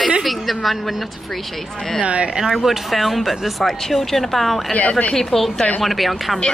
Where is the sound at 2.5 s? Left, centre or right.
Centre.